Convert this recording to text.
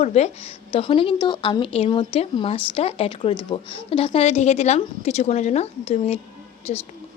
করবে তখনই কিন্তু আমি এর মধ্যে মাছটা অ্যাড করে দেবো। তো ঢাকনাটা ঢেকে দিলাম কিছুক্ষণের জন্য, 2 মিনিট জাস্ট।